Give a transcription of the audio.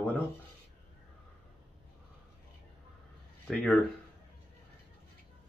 Why not? That you're.